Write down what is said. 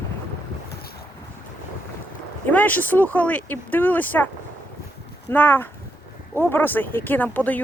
І менше слухали і дивилися на образи, які нам подають.